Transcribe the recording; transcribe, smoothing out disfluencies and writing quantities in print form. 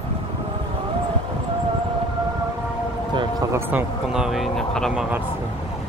Так, Қазақстан қонақ үйіне қарама қарсы.